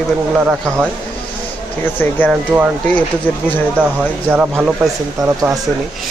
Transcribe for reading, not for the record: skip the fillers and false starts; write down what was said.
ইভেন্টগুলো রাখা হয়, ঠিক আছে। Guarantee warranty A to Z বুঝাই দেওয়া হয়। যারা ভালো পাইছেন তারা তো আসেনি।